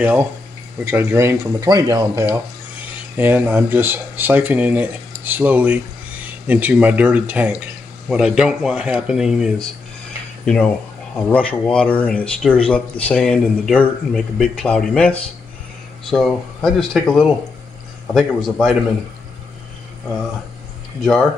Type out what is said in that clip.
Pail, which I drained from a 20-gallon pail, and I'm just siphoning it slowly into my dirty tank. What I don't want happening is, you know, a rush of water and it stirs up the sand and the dirt and make a big cloudy mess. So I just take a little, I think it was a vitamin jar.